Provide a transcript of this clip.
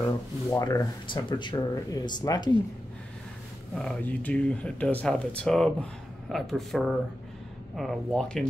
Water temperature is lacking. It does have a tub. I prefer walk-in.